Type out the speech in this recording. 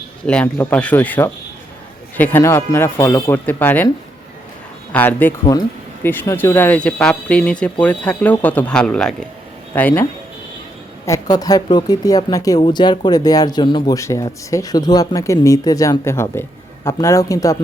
ল্যান্ডলোপার শৈশব, সেখানেও আপনারা ফলো করতে পারেন। আর দেখুন কৃষ্ণচূড়ার এই যে পাপড়ি নিচে পড়ে থাকলেও কত ভালো লাগে, তাই না? এক কথায় প্রকৃতি আপনাকে উজাড় করে দেওয়ার জন্য বসে আছে, শুধু আপনাকে নিতে জানতে হবে। আপনারাও কিন্তু।